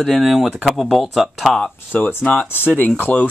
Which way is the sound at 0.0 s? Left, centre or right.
Centre.